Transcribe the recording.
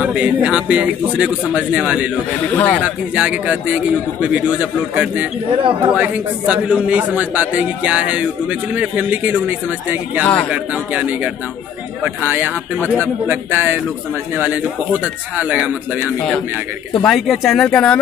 यहाँ पे एक दूसरे को समझने वाले लोग हैं। Because अगर आप कहीं जाके कहते हैं कि यूट्यूब पे वीडियोज अपलोड करते हैं तो I think सभी लोग नहीं समझ पाते हैं कि क्या है यूट्यूब। एक्चुअली मेरे फैमिली के लोग नहीं समझते हैं कि क्या मैं करता हूँ क्या नहीं करता हूँ। बट हाँ, यहाँ पे मतलब लगता है लोग समझने वाले हैं, जो बहुत अच्छा लगा मतलब यहाँ मीटअप में आकर के। तो भाई के चैनल का नाम?